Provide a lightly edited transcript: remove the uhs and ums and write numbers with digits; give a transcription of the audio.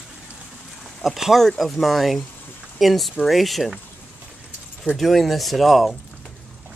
A part of my inspiration for doing this at all